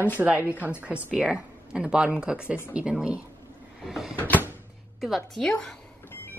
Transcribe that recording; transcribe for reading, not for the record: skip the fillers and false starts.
So that it becomes crispier and the bottom cooks this evenly. Good luck to you.